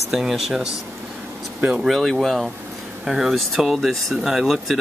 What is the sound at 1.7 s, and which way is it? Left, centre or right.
Speech, centre.